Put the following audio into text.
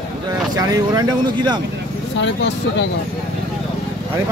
আর এই ওরানটাগুলো কী দাম? 550 টাকা।